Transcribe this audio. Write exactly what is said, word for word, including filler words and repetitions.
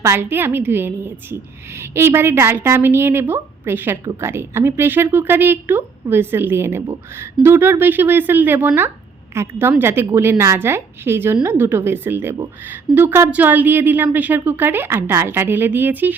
পাল্টে আমি ধুয়ে নিয়েছি। এইবারে ডালটা আমি নিয়ে নেব প্রেশার কুকারে। আমি প্রেশার কুকারে একটু হুইসেল দিয়ে নেব, দুটোর বেশি হুইসেল দেব না, একদম যাতে গলে না যায় সেই জন্য দুটো হুইসেল দেব। দু কাপ জল দিয়ে দিলাম প্রেশার কুকারে আর ডালটা ঢেলে দিয়েছি।